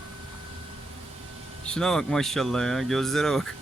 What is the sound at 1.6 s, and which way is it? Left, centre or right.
Speech, centre.